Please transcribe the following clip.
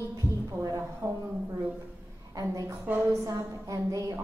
People at a home group, and they close up and they